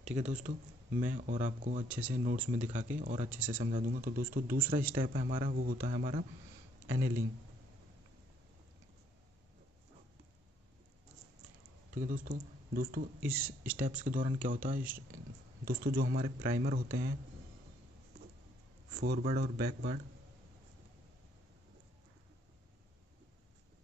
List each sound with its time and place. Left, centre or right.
0.1 s speech: right
1.9 s speech: centre
2.6 s speech: right
11.9 s speech: right
13.2 s speech: centre
13.8 s speech: right
18.9 s speech: right